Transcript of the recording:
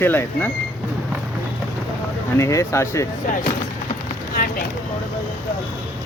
आहेत ना? आणि हे 600. 600. 8 आहे.